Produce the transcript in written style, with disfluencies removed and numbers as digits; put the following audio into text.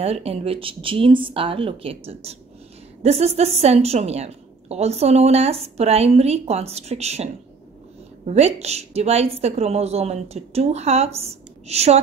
In which genes are located. This is the centromere, also known as primary constriction, which divides the chromosome into two halves, short.